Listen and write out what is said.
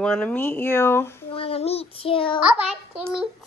Want to meet you. We want to meet you. I like to meet.